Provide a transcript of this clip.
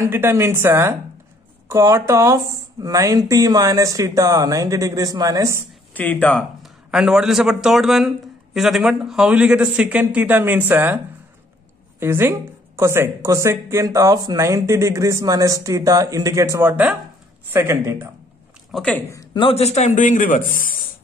Theta means cot of 90 minus theta, 90 degrees minus theta. And what is about third one? Is nothing but how will you get the secant theta means using cosec. Cosecant of 90 degrees minus theta indicates what? Secant theta. Okay. Now just I am doing reverse.